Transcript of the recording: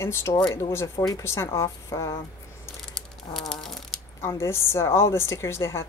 In store. There was a 40% off on this, all the stickers they had.